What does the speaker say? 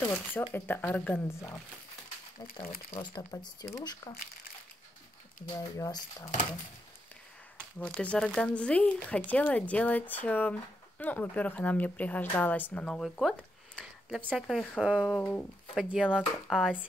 Вот все это органза. Это вот просто подстилушка. Я ее оставлю. Вот из органзы хотела делать, ну, во-первых, она мне пригождалась на Новый год для всяких поделок, а